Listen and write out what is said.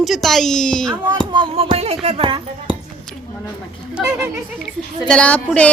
ताई. मोबाईल हे कर बाळा. चला पुढे.